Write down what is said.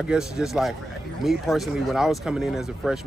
I guess just like me personally, when I was coming in as a freshman,